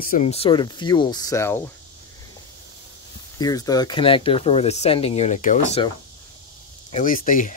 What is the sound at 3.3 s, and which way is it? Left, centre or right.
Speech, centre.